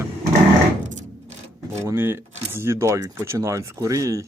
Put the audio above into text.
Бо вони з'їдають, починають з кори.